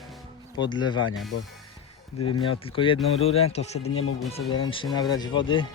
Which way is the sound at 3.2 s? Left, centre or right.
Centre.